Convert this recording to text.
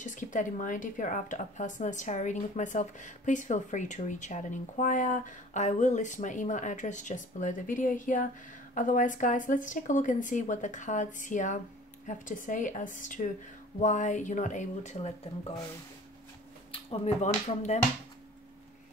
Just keep that in mind. If you're after a personalized tarot reading with myself, please feel free to reach out and inquire. I will list my email address just below the video here. Otherwise, guys, let's take a look and see what the cards here have to say as to why you're not able to let them go or move on from them.